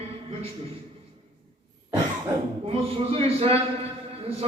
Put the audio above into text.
Güçtür. Umutsuzluk ise insan.